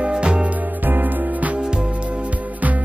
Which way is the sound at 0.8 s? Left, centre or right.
Right.